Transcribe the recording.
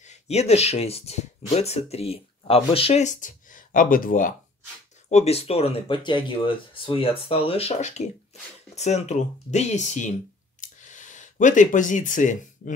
ед6, bc3, аб6, аб2. Обе стороны подтягивают свои отсталые шашки к центру. De7. В этой позиции